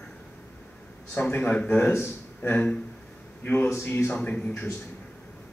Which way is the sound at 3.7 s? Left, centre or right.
Left.